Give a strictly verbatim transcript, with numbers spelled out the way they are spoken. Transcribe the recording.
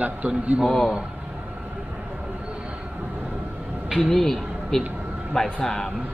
หลับตอนกี่โมง อ๋อ ที่นี่ปิดบ่ายสาม